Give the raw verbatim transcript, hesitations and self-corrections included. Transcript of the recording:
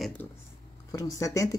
Foram setenta.